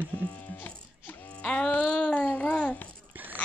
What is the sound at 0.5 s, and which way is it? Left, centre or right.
Music, left.